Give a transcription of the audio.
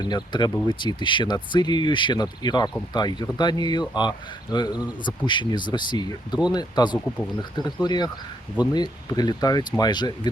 Треба летіти ще над Сирією, ще над Іраком та Йорданією, а запущені з Росії дрони та з окупованих територіях вони прилітають майже.